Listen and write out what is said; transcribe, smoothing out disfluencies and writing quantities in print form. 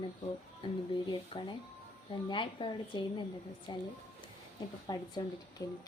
ഇപ്പോൾ ഒന്ന് വീഡിയോ എടുക്കുകയാണേ. അപ്പം ഞാൻ ഇപ്പോൾ അവിടെ ചെയ്യുന്നത് എന്താണെന്ന് വെച്ചാൽ, ഇപ്പോൾ പഠിച്ചുകൊണ്ടിരിക്കുക. എനിക്ക്.